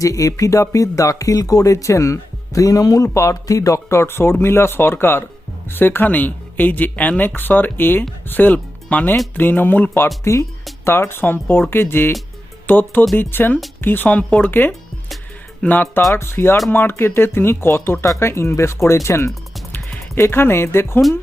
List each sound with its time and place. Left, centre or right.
0.0 s speech: left